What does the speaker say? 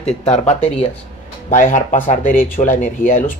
Detectar baterías, va a dejar pasar derecho la energía de los